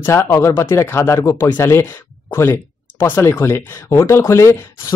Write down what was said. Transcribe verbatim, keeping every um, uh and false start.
अगरबत्ती र खादारको पैसाले खोले, पसले खोले, होटल खोले।